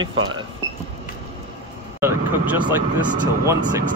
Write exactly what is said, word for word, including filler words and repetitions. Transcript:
Five. Let it cook just like this till one sixty.